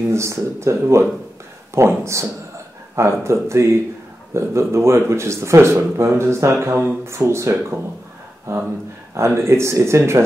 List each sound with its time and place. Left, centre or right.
0.1 s speech: right